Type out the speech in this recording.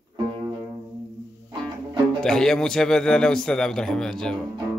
تحية متبادلة أستاذ عبد الرحمن جابا.